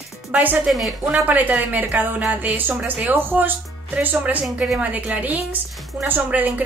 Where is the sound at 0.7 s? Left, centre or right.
Centre.